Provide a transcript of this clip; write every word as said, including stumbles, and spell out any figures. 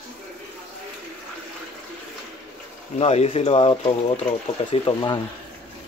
No, ahí sí le va a dar otro, otro toquecito más.